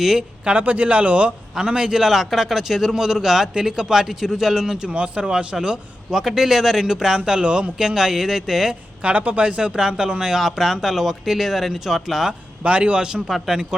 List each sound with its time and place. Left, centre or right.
0.5 s speech: right
1.6 s a man's voice: right
2.0 s speech: centre
6.1 s speech: centre
6.9 s a man's voice: right
7.8 s speech: centre
9.0 s speech: right
9.6 s speech: right
10.4 s speech: centre
12.6 s a man's voice: right